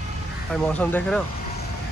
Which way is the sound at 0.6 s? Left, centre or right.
Centre.